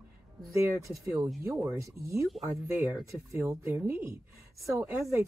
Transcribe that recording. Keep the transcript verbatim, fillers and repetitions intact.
there to fill yours. You are there to fill their need. So as they